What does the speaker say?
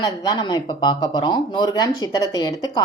அதுதான் நம்ம இப்போ பார்க்க போகிறோம். 100 கிராம் சித்திரத்தை எடுத்து